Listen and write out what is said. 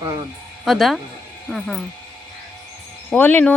వద్దా? ఓన్లీ.